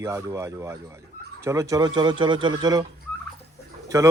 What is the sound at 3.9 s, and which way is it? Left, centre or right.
Speech, centre.